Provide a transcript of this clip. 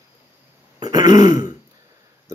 The